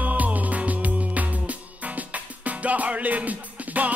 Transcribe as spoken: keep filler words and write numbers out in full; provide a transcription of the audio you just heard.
Darling.